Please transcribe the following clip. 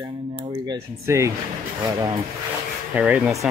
Down in there where you guys can see, but yeah, right in the center.